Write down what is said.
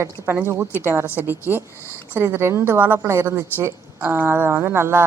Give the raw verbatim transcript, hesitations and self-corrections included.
எடுத்து பிணைஞ்சு ஊற்றிட்டேன் வேறு செடிக்கு. சரி, இது ரெண்டு வாழைப்பழம் இருந்துச்சு. அதை வந்து நல்லா.